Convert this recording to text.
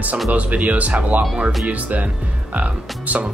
Some of those videos have a lot more views than some of